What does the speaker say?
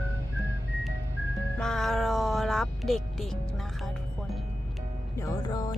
มารอรับเด็กๆนะคะทุกคน เดี๋ยวรอ